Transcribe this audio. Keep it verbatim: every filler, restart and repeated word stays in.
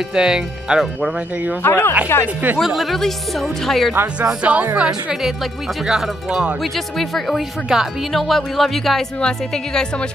Thing. I don't. What am I thanking you for? I don't, guys, we're literally so tired. I'm so, so tired. Frustrated. Like we just I forgot how to vlog. We just we for, we forgot. But you know what? We love you guys. We want to say thank you guys so much.